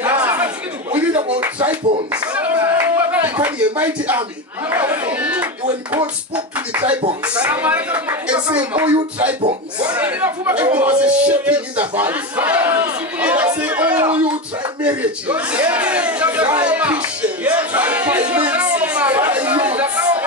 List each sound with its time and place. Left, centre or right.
0.0 s chatter: centre
1.3 s clapping: centre
4.6 s speech: centre
9.4 s speech: right
9.9 s speech: centre
14.9 s a sound: centre